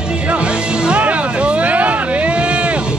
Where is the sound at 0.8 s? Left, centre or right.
Right.